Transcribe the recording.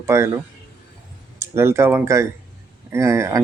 రూపాయలు. లలిత వంకాయ.